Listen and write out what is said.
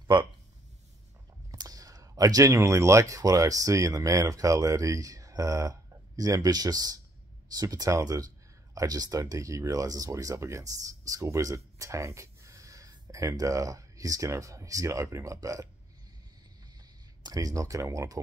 But I genuinely like what I see in the man of Khaled. He's ambitious, super talented. I just don't think he realizes what he's up against. Schoolboy's a tank, and he's gonna open him up bad. And he's not gonna want to put